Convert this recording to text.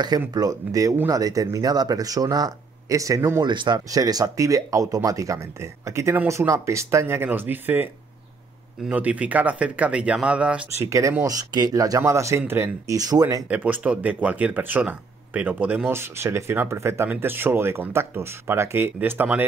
Ejemplo, de una determinada persona, ese no molestar se desactive automáticamente. Aquí tenemos una pestaña que nos dice notificar acerca de llamadas. Si queremos que las llamadas entren y suenen, he puesto de cualquier persona, pero podemos seleccionar perfectamente solo de contactos, para que de esta manera